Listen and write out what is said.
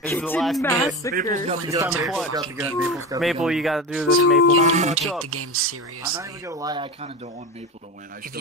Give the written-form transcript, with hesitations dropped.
It's the last minute. Maple's got the gun. Maple's got the gun. Maple's got the gun. Maple, you gotta do this, Maple. You don't take the game seriously. I'm not even gonna lie, I kind of don't want Maple to win.